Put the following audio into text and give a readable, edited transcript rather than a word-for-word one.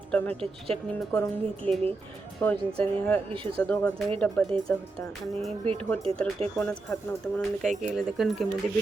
टोमॅटोची चटणी मी करून घेतलेली. फौजींचा आणि हा इशूचा दोघांचाही डब्बा द्यायचा होता आणि बीट होते तर ते कोणच खात नव्हतं, म्हणून मी काय केलं, ते कणकेमध्ये बीट.